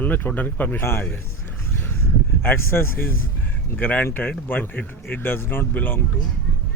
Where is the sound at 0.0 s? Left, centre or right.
Left.